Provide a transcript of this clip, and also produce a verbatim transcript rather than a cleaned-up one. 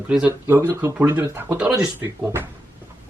그래서 여기서 그 볼륨 좀 닫고 떨어질 수도 있고.